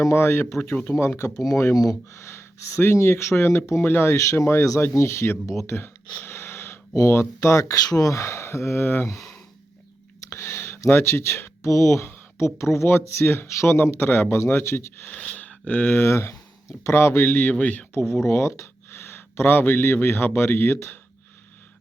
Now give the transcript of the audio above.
Має противотуманка, по-моєму, синій, якщо я не помиляюсь, ще має задній хід бути. От, так що, значить, по проводці, що нам треба? Значить, правий лівий поворот, правий лівий габарит.